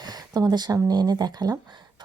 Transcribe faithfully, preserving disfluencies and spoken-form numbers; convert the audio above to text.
তোমাদের সামনে এনে দেখালাম।